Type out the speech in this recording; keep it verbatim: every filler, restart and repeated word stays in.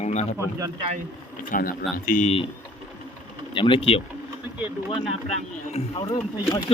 นะครับผม ผ่อนหย่อนใจ ข้าวนาปรังที่ ยังไม่ได้เกี่ยว สังเกตดูว่านาปรังเนี่ยเขาเริ่มทยอย